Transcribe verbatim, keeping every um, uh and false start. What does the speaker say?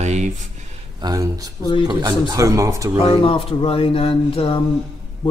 And, well, probably, and Home After Rain. Home After Rain and um,